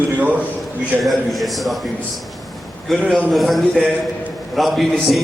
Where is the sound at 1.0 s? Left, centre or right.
Centre.